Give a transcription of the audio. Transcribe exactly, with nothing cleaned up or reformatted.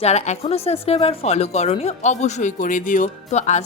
যারা এখনও সাবস্ক্রাইব আর ফলো করনি, অবশ্যই করে দিও। তো আজ।